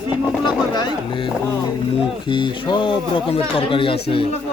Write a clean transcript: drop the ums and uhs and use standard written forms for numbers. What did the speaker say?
লেবু, মুখি, সব রকমের তরকারি আছে।